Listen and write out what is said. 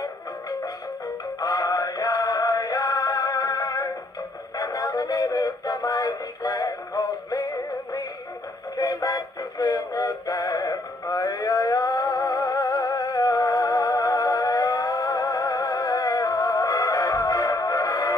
Aye, aye, aye. And now the natives are mighty glad, 'cause Minnie came back to Trinidad. Aye, aye, aye.